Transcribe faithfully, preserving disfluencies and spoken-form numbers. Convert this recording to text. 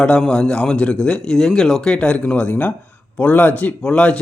அமைஞ்சிருக்குது. இது எங்கே லொக்கேட் ஆயிருக்குன்னு பார்த்தீங்கன்னா பொள்ளாச்சி பொள்ளாச்சி.